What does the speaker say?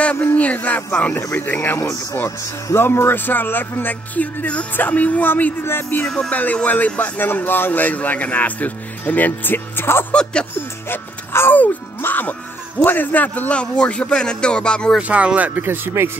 7 years, I found everything I'm looking for. Love Marissa Arlette from that cute little tummy wummy to that beautiful belly welly button and them long legs like an ostrich. And then tiptoe, tiptoes, mama. What is not to love, worship, and adore about Marissa Arlette? Because she makes